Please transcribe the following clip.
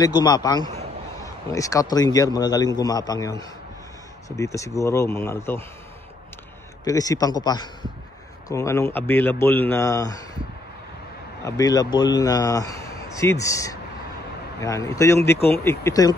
Gumapang. Mga scout ranger, magagaling gumapang yon. So dito siguro mga ano to. Pero isipan ko pa kung anong available na seeds. Yan, ito yung.